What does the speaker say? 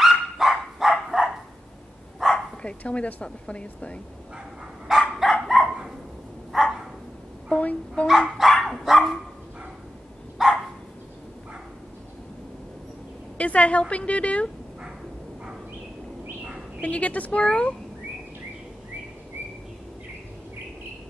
Okay, tell me that's not the funniest thing. Boing, boing, boing. Is that helping, Doo-Doo? Can you get the squirrel?